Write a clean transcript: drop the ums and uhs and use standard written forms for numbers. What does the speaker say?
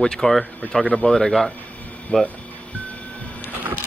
Which car we're talking about that I got, but.